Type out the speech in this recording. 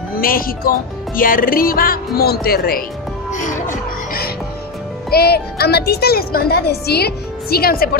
México y arriba Monterrey. Amatista les manda a decir, síganse por.